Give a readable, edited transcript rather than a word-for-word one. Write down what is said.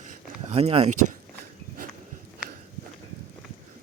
Ганяють.